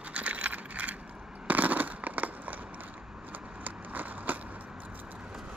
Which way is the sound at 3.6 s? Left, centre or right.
Right.